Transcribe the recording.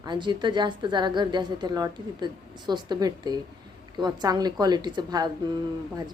आणि जिथं जास्त जरा गर्दी असते त्यांना वाटते तिथं स्वस्त भेटते किंवा चांगले क्वालिटीचं भाजी.